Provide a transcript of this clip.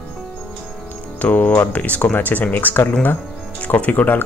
तो अब इसको मैं अच्छे से मिक्स कर लूँगा कॉफ़ी को डाल।